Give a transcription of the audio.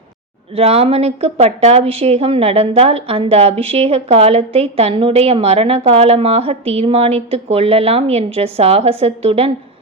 ராமனுக்குப் பட்டாபிஷேகம் நடந்தால் அந்த அபிஷேக காலத்தை தன்னுடைய மரண காலமாகத் தீர்மானித்துக் கொள்ளலாம் என்ற சாகசத்துடன்.